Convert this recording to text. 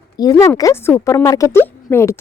ഇത് നമുക്ക് സൂപ്പർ മാർക്കറ്റിൽ മേടിക്കാം.